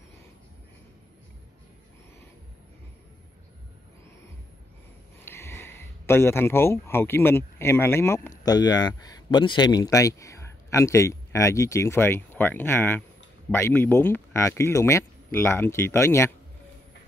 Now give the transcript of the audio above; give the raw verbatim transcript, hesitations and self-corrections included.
Từ thành phố Hồ Chí Minh em lấy mốc từ bến xe miền Tây, anh chị à, di chuyển về khoảng à, bảy mươi bốn à, ki lô mét là anh chị tới nha.